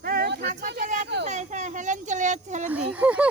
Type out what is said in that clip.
ঠাকুমা চলে যাচ্ছে, হেলেন চলে যাচ্ছে, হেলেন দি।